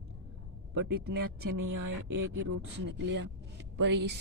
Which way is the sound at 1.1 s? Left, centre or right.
Right.